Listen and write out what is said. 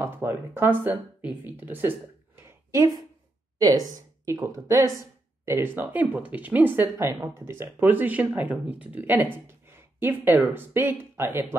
Multiply with a constant, we feed to the system. If this equal to this, there is no input, which means that I am at the desired position, I don't need to do anything. If error is big, I apply.